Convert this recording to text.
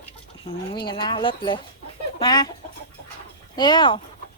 วิ่งกันหน้าเลิศเลย มา เร็ว